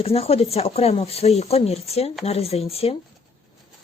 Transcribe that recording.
Знаходиться окремо в своїй комірці на резинці.